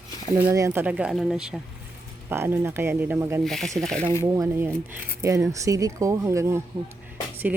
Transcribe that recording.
Ano na yan talaga, ano na siya. Paano na kaya hindi na maganda kasi nakailang bunga na yan. Yan ang sili ko hanggang sili.